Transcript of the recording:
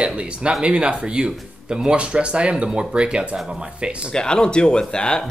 At least, maybe not for you. The more stressed I am, the more breakouts I have on my face. Okay, I don't deal with that.